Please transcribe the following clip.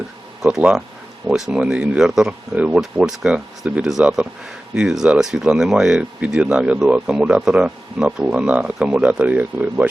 Котла. Ось у мене інвертор Вольтпольська, стабілізатор. І зараз світла немає. Під'єднав я до акумулятора. Напруга на акумуляторі, як ви бачите,